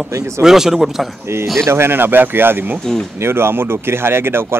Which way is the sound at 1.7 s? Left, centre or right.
Right.